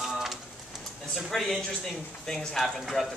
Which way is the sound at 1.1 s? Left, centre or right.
Centre.